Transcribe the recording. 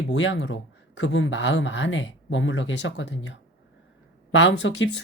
모양으로 그분 마음 안에 머물러 계셨거든요. 마음속 깊숙이.